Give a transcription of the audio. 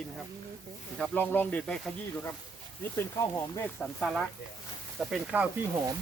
ครับ นี่ครับลองเด็ดไปขยี้ดูครับ นี่เป็นข้าวหอมเวชสันตระ จะเป็นข้าวที่หอม